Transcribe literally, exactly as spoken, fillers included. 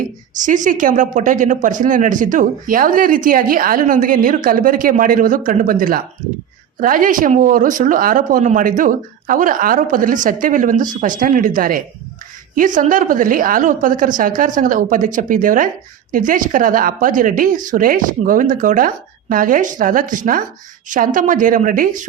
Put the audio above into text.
CC camera footage ಅನ್ನು ಪರಿಶೀಲನೆ ನಡೆಸಿದ್ದು, ಯಾವುದೇ ರೀತಿಯಾಗಿ ಹಾಲಿನೊಂದಿಗೆ ನೀರು ಕಲಬೆರಕೆ ಮಾಡಿರುವುದು ಕಂಡುಬಂದಿಲ್ಲ. ರಾಜೇಶ್ ಎಂಬುವವರು ಸುಳ್ಳು ಆರೋಪವನ್ನು ಮಾಡಿದ್ದು, ಅವರ ಆರೋಪದಲ್ಲಿ ಸತ್ಯವಿಲ್ಲವೆಂದು ಸ್ಪಷ್ಟನೆ ನೀಡಿದ್ದಾರೆ. ಈ ಸಂದರ್ಭದಲ್ಲಿ ಹಾಲು ಉತ್ಪಾದಕರ ಸಹಕಾರ ಸಂಘದ ಉಪಾಧ್ಯಕ್ಷ ಪಿ ದೇವರಾಜ್, ನಿರ್ದೇಶಕರಾದ ಅಪ್ಪಾಜಿ ರೆಡ್ಡಿ, ಸುರೇಶ್, ಗೋವಿಂದಗೌಡ, ನಾಗೇಶ್, ರಾಧಾಕೃಷ್ಣ, ಶಾಂತಮ್ಮ ಜಯರಾಮ್ ರೆಡ್ಡಿ.